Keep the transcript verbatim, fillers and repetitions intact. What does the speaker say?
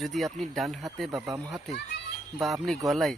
যদি আপনি ডান হাতে বা বাম হাতে বা আপনি গলায়।